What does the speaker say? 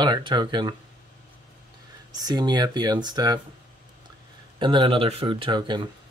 Art token. See me at the end step. And then another food token.